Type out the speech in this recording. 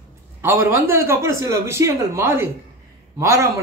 அவர் வந்ததுக்கப்புறம் சில விஷயங்கள் மாறி இருக்கு. மாறாமல்.